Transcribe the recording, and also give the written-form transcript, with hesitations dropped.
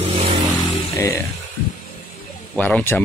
Iya. Warung jam.